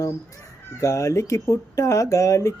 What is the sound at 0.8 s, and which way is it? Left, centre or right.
Mantra, left.